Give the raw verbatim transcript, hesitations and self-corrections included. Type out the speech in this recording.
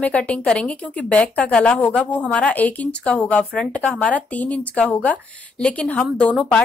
में कटिंग करेंगे, क्योंकि बैक का गला होगा वो हमारा एक इंच का होगा, फ्रंट का हमारा तीन इंच का होगा, लेकिन हम दोनों पार्ट।